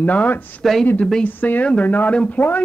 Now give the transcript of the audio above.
Not stated to be sin. They're not implied.